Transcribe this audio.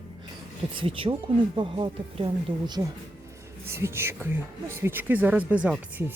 Тут свічок у них багато, прям дуже. Свічки. Ну, свічки зараз без акції.